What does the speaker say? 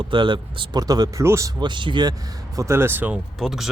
Fotele sportowe plus właściwie. Fotele są podgrzewane.